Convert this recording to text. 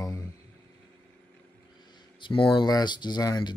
It's more or less designed to